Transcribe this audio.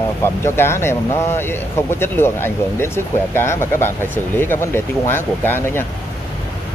Phẩm cho cá này mà nó không có chất lượng, ảnh hưởng đến sức khỏe cá và các bạn phải xử lý các vấn đề tiêu hóa của cá nữa nha.